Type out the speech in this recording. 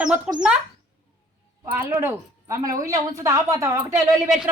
మొత్తుకుంటున్నా? అల్లుడు మమ్మల్ని ఊళ్ళో ఉంచుతా పోతావు, ఒకటే లొల్లి పెట్టి.